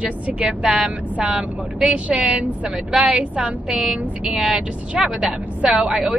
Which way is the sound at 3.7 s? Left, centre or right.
Centre.